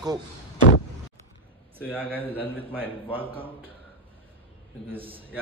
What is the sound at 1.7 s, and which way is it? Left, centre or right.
Speech, centre.